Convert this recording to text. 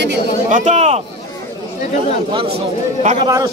কত? টাকা 1200।